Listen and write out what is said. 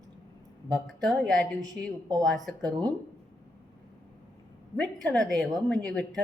भक्त या दिवशी उपवास करून विठ्ठलदेव म्हणजे विठ्ठल.